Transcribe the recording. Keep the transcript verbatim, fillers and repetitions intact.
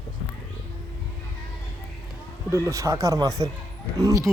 এটা হলো শাখার মাছের।